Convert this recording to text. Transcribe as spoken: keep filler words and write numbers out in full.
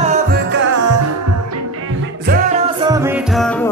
का जरा सा मीठा।